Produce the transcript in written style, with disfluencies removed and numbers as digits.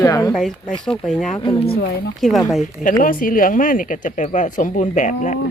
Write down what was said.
มันใบโซกใบยาวกัน สวยเนาะ คิดว่าใบ แต่รอสีเหลืองมากนี่ก็จะแบบว่าสมบูรณ์แบบแล้ว